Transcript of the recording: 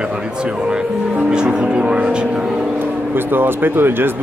Tradizione il suo futuro nella città. Questo aspetto del jazz.